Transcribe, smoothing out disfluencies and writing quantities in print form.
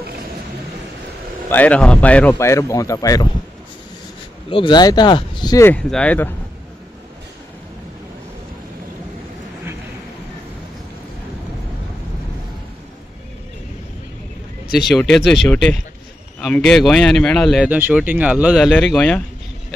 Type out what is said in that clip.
Pyro आहा, pyro pyro भोंवता pyro. लोक जायता शी जायता. शेवटेचो शेवटे आमगे गोंयांनी मेळाले येदो शूटिंग आहलो जाल्यार गोंया.